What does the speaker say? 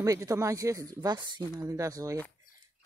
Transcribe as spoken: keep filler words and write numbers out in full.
Medo de tomar vacina, linda joia.